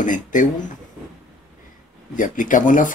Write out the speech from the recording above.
Exponente 1. Ya aplicamos la